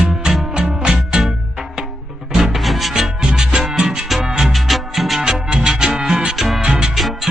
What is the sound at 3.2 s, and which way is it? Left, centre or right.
Music, centre.